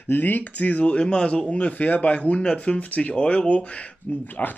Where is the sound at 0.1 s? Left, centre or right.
Left.